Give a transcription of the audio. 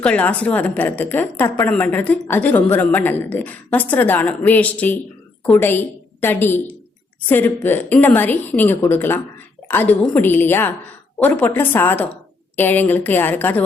ஆசீர்வாதம் பெறத்துக்கு தர்ப்பணம் பண்ணுறது அது ரொம்ப ரொம்ப நல்லது. வஸ்திரதானம், வேஷ்டி, குடை, தடி, செருப்பு இந்த மாதிரி நீங்கள் கொடுக்கலாம். அதுவும் முடியலையா, ஒரு பொட்டல சாதம் ஏழைங்களுக்கு யாருக்காவது.